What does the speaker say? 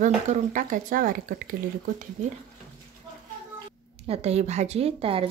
बंद करून टाकायचा बारीक कट केलेली कोथिंबीर. आता ही भाजी तयार.